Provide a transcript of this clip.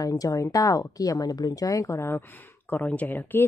Join tau. Okey, yang mana belum join, korang join. Okey.